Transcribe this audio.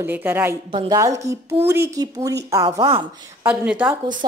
लेकर आई। बंगाल की पूरी की पूरी आवाम अरुणिता को।